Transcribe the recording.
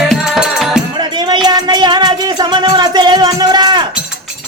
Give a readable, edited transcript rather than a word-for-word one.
తమ్ముడా భీమయ్య, అన్నయ్య నాకు ఈ సంబంధం నచ్చలేదు అన్నవరా.